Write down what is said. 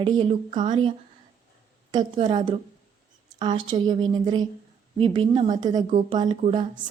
ನಡೆಯಲು ಕಾರ್ಯ ತತ್ಪರರಾದರು. ಆಶ್ಚರ್ಯವೆಂದರೆ ವಿಭಿನ್ನ ಮತದ ಗೋಪಾಲ್ ಕೂಡ.